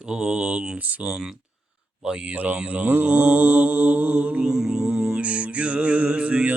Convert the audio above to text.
Olsun. Bayram mı olurmuş göz?